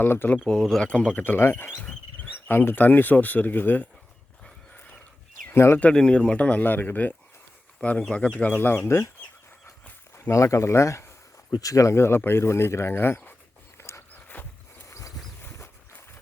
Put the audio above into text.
பள்ளத்தில் போகுது. அக்கம் பக்கத்தில் அந்த தண்ணி சோர்ஸ் இருக்குது. நிலத்தடி நீர் மட்டும் நல்லா இருக்குது. பாருங்கள், பக்கத்து கடலாம் வந்து நிலக்கடலை, குச்சி கிழங்கு இதெல்லாம் பயிர் பண்ணிக்கிறாங்க.